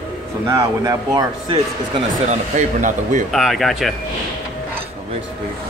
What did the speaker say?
So now when that bar sits, it's going to sit on the paper, not the wheel. Gotcha. So basically,